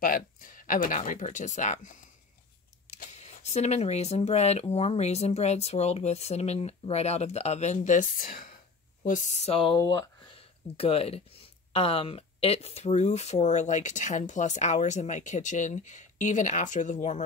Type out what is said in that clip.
But I would not repurchase that. Cinnamon raisin bread, warm raisin bread swirled with cinnamon right out of the oven. This was so good. It threw for like 10 plus hours in my kitchen, even after the warmer.